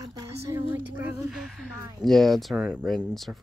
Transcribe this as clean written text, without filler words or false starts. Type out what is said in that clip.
Bass, I don't like to grab them. Yeah, it's alright, Brandon. It's.